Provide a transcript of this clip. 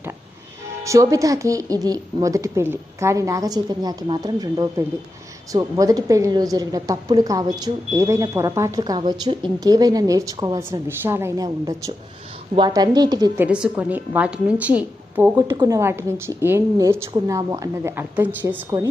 శోభితాకి ఇది మొదటి పెళ్లి, కానీ నాగచైతన్యకి మాత్రం రెండవ పెళ్లి. సో మొదటి పెళ్లిలో జరిగిన తప్పులు కావచ్చు, ఏవైనా పొరపాట్లు కావచ్చు, ఇంకేవైనా నేర్చుకోవాల్సిన విషయాలైనా ఉండొచ్చు. వాటన్నిటిని తెలుసుకొని వాటి నుంచి పోగొట్టుకున్న వాటి నుంచి ఏం నేర్చుకున్నామో అన్నది అర్థం చేసుకొని.